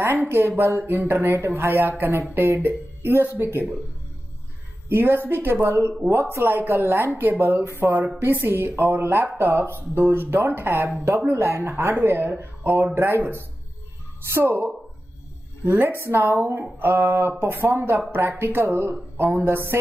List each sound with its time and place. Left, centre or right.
0.0 s speech: right
4.8 s speech: right
6.0 s speech: right
6.4 s speech: right
14.3 s speech: right